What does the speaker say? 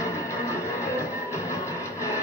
(no speech)